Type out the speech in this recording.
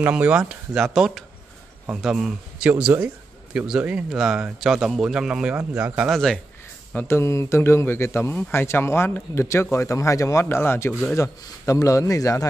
450W giá tốt, khoảng tầm triệu rưỡi, triệu rưỡi là cho tấm 450W, giá khá là rẻ. Nó tương đương với cái tấm 200W. Đợt trước có cái tấm 200W đã là triệu rưỡi rồi. Tấm lớn thì giá thành.